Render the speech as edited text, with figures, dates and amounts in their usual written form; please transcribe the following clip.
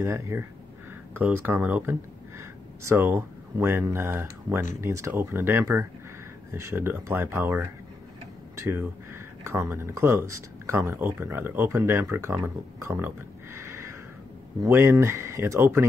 That here, close, common, open. So when it needs to open a damper, it should apply power to common and closed, common open rather, open damper, common open. When it's opening